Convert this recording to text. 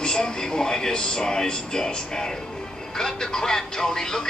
For some people, I guess size does matter. Cut the crap, Tony. Look.